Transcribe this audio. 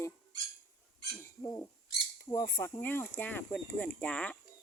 ลูกถั่วฝักยาวจ้าเพื่อนๆจ้า